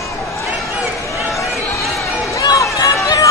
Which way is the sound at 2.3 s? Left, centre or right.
Left.